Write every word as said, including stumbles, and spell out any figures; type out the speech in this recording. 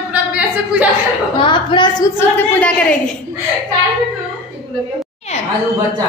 पूरा पेट से पूजा करो। हाँ, पूरा सूत सूत के पूजा करेगी। आज वो बच्चा।